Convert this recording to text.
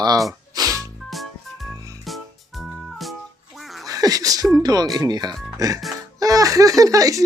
Ayos duwang ini, ha. Nice.